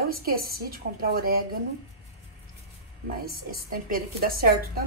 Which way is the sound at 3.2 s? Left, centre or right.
Right.